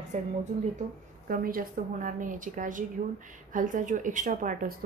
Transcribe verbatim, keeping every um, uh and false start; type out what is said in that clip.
Side मोजून घेतो. कमी जास्त होणार नाही याची काळजी घेऊन खालचा जो एक्स्ट्रा पार्ट असतो.